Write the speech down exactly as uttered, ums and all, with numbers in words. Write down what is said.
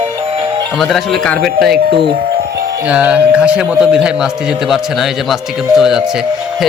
আমাদের আসলে কার্পেটটা একটু ঘাসের মতো বিধায় মাছটি যেতে পারছে না। এই যে মাছটি কিন্তু চলে যাচ্ছে।